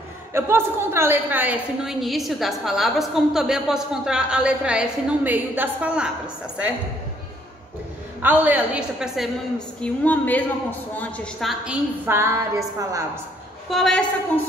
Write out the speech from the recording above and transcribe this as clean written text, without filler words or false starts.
Eu posso encontrar a letra F no início das palavras, como também eu posso encontrar a letra F no meio das palavras, tá certo? Ao ler a lista, percebemos que uma mesma consoante está em várias palavras. Qual é essa consoante?